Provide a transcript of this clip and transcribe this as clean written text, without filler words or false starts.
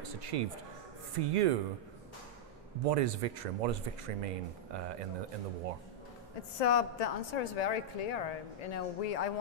Achieved. For you, what is victory and what does victory mean in the war? It's the answer is very clear. You know, I